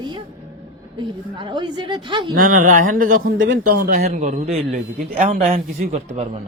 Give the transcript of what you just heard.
ওই যেটা থাকি। না না, রায়হানরে যখন দেবেন তখন রায়হান ঘর হুড়ে লইবে, কিন্তু এখন রায়হান কিছুই করতে পারবে না।